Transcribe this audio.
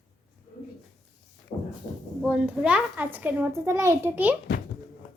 বন্ধুরা, আজকের মতো তাহলে এটুকুই।